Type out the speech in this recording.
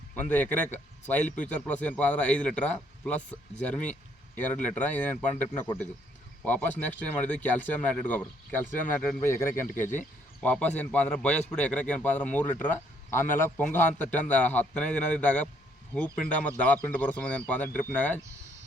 ಒಂದು ಎಕರೆಗೆ soil future plus ಏನಪ್ಪ ಅಂದ್ರೆ 5 ಲೀಟ್ರ ಪ್ಲಸ್ ಜರ್ಮಿ 2 ಲೀಟ್ರ ಏನಪ್ಪ ಅಂದ್ರೆ ಡ್ರಿಪ್ನಾಗ ಕೊಟ್ಟಿದ್ವಿ. ವಾಪಸ್ ನೆಕ್ಸ್ಟ್ ಏನು ಮಾಡಿದ್ವಿ? ಕ್ಯಾಲ್ಸಿಯಂ ನೈಟ್ರೇಟ್ ಗೊಬ್ಬರ. Calcium nitrate by ಎಕರೆಗೆ 8 ಕೆಜಿ. ವಾಪಸ್ ಏನಪ್ಪ ಅಂದ್ರೆ ಬಯೋಸ್ಪೀಡ್ ಎಕರೆಗೆ ಏನಪ್ಪ ಅಂದ್ರೆ 3 ಲೀಟ್ರ. ಆಮೇಲೆ ಪೊಂಗ ಅಂತ 10ನೇ ದಿನದಿದ್ದಾಗ ಹೂ ಪಿಂಡ ಮತ್ತು ದಳ ಪಿಂಡ ಬರೋ ಸಂಬಂಧ ಏನಪ್ಪ ಅಂದ್ರೆ ಡ್ರಿಪ್ನಾಗ.